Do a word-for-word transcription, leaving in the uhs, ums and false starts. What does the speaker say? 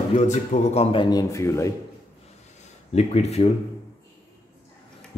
यो जिप्पोको companion fuel है, liquid fuel.